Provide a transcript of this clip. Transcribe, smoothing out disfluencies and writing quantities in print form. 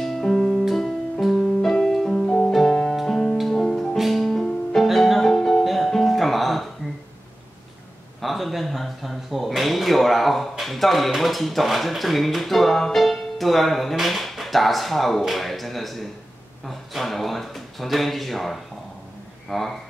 那干嘛？啊？这边弹错了。没有啦，哦，你到底有没有听懂啊？这明明就对啊，对啊，我那边打岔我哎，真的是，啊，算了，我们从这边继续好了。好。好啊。